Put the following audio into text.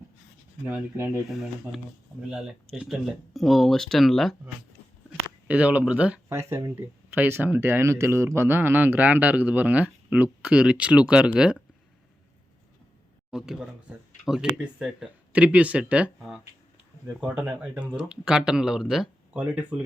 இந்த மாதிரி grand item வேணும் பாருங்க, அம்ரிலால வெஸ்டர்னில். ஓ, வெஸ்டர்னில். இது எவ்வளோ பிரதர்? 570. 570, 570 ரூபா தான். ஆனால் கிராண்டாக இருக்குது பாருங்கள். லுக்கு ரிச் லுக்காக இருக்குது. ஓகே. பாருங்க sir. Okay. Three piece set. Three piece set. ஆ, இது காட்டன் ஐட்டம் வரும். காட்டனில் வருது. Quality full.